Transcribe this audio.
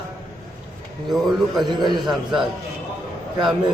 निवडणूक अधिकारी सांगतात की आम्ही.